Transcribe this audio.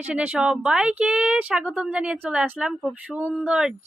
সবাইকে স্বাগতম জানিয়ে চলে আসলাম খুব সুন্দর।